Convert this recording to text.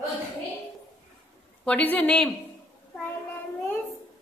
What is your name? My name is.